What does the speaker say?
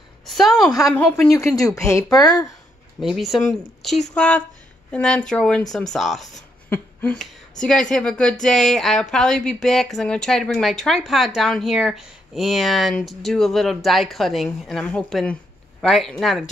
So I'm hoping you can do paper, maybe some cheesecloth, and then throw in some sauce. So you guys have a good day. I'll probably be back because I'm going to try to bring my tripod down here and do a little die cutting. And I'm hoping, right, not a